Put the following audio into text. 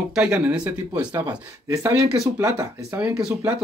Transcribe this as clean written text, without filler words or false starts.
No caigan en este tipo de estafas. Está bien que es su plata, está bien que es su plata.